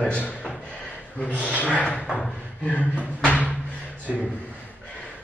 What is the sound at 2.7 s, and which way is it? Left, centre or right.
Speech, left.